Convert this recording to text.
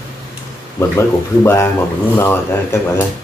Mình mới cục thứ ba mà mình muốn no rồi các bạn ơi.